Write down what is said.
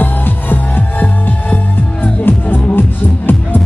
Things I want you.